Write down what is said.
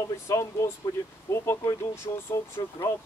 Сам, Господи, упокой души усопших раб.